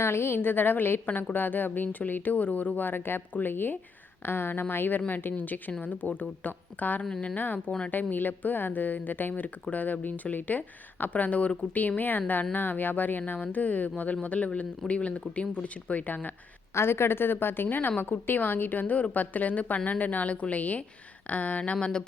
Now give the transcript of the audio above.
அதனாலேயே இந்த தடவை லேட் பண்ணக்கூடாது அப்படின்னு சொல்லிட்டு ஒரு வார கேப்குள்ளேயே நம்ம ஐவர்மெக்டின் இன்ஜெக்ஷன் வந்து போட்டு விட்டோம். காரணம் என்னென்னா, போன டைம் இழப்பு, அது இந்த டைம் இருக்கக்கூடாது அப்படின்னு சொல்லிட்டு. அப்புறம் அந்த ஒரு குட்டியுமே அந்த அண்ணா, வியாபாரி அண்ணா வந்து முதல்ல முடி விழுந்த குட்டியும் பிடிச்சிட்டு போயிட்டாங்க. அதுக்கு அடுத்தது பார்த்திங்கன்னா, நம்ம குட்டி வாங்கிட்டு வந்து ஒரு 10லேருந்து 12 நாளுக்குள்ளேயே நம்ம அந்த